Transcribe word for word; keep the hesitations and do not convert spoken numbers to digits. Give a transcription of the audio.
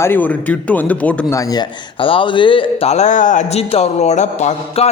மாதிரி ஒரு ட்விட்டு வந்து போட்டிருந்தாங்க. அதாவது தல அஜித் அவர்களோட பக்கா.